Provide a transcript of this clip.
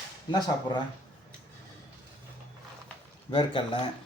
என்ன சாப்பிட்ற? வேர்க்கடலை.